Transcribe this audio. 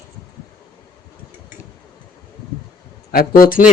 આ કોથમીર.